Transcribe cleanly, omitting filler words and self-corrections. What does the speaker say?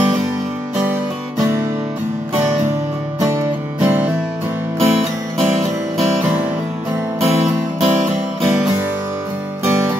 (no speech)